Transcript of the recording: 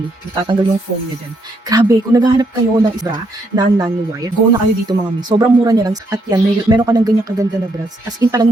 Matatanggal yung foam niya dyan. Grabe, kung naghahanap kayo ng bra na non-wire, go na kayo dito, mga mi. Sobrang mura niya lang. At yan, meron ka ng ganyan kaganda na bra. As in talagang